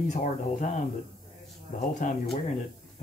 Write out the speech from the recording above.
Hard the whole time, but the whole time you're wearing it,